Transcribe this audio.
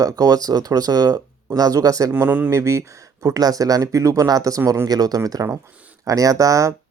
कवच थोडंसं नाजूक असेल म्हणून मे बी फुटलं असेल आणि पिलू पण आताच मरून गेलं होतं मित्रांनो. आणि आता.